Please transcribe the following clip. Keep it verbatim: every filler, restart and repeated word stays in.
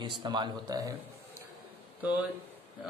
इस्तेमाल होता है। तो।